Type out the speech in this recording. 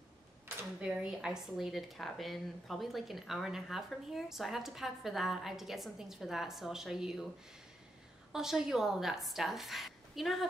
A very isolated cabin, probably like an hour and a half from here. So I have to pack for that. I have to get some things for that. So I'll show you all of that stuff. You know how